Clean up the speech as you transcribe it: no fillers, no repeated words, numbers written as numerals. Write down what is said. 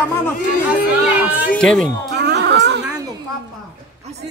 Kevin. Cocinando, papá.